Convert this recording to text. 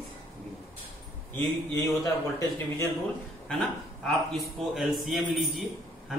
यही होता है voltage division rule, है ना। आप इसको एलसीएम लीजिए, है।